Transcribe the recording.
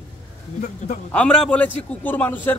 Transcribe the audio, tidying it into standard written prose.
আমরা বলেছি কুকুর মানুষের।